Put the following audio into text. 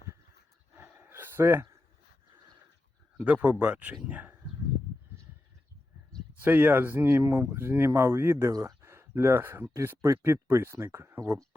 Все. До побачення. Це я знімав відео для підписників.